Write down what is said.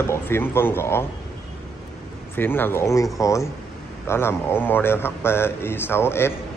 Bộ phím vân gỗ, phím là gỗ nguyên khối. Đó là mẫu model HP i6F.